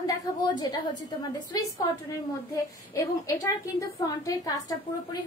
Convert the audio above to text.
দেখাবো যেটা হচ্ছে তোমাদের সুইস কটনের মধ্যে, এবং এটার কিন্তু ফ্রন্টের কাজটা পুরোপুরি।